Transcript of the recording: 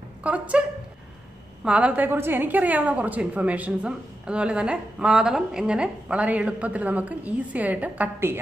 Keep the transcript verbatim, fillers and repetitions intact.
കുറച്ച് മാതളത്തെക്കുറിച്ച് എനിക്കറിയാവുന്ന കുറച്ച് ഇൻഫർമേഷൻസും അതുപോലെ തന്നെ മാതളം എങ്ങനെ വളരെ എളുപ്പത്തിൽ നമുക്ക് ഈസി ആയിട്ട് കട്ട് ചെയ്യാം.